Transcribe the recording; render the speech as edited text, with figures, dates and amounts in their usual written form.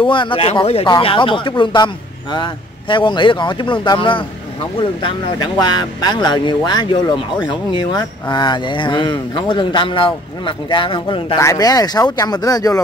Á, nó còn có một chút lương tâm. À. Theo con nghĩ là còn có chút lương tâm đó. Không có lương tâm đâu, chẳng qua bán lời nhiều quá vô lò mổ thì không có nhiêu hết. À vậy hả? Ừ, không có lương tâm đâu, nó mặt cha nó không có lương tâm. Tại bé này 600 mà tính là vô lò.